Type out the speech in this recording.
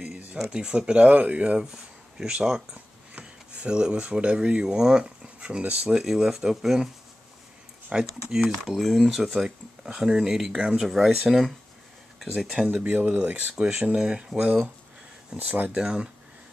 Easy. After you flip it out, you have your sock. Fill it with whatever you want from the slit you left open. I use balloons with like 180 grams of rice in them because they tend to be able to like squish in there well and slide down.